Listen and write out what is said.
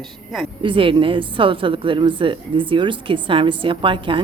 Yani üzerine salatalıklarımızı diziyoruz ki servis yaparken.